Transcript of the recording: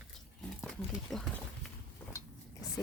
Natin dito. Kasi